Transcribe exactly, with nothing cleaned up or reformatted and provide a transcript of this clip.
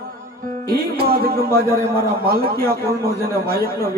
ઈ માં જગદંબા જ્યારે મારા માલકિયા કુળનો જેને વાયકનો.